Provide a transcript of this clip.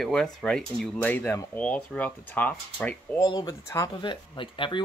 With, right? And you lay them all throughout the top, right? All over the top of it, like everywhere.